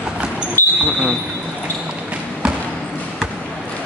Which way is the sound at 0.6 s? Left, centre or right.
Left.